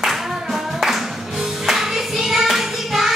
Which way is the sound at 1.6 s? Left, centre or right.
Centre.